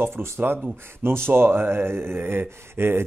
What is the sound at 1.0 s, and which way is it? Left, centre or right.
Speech, right.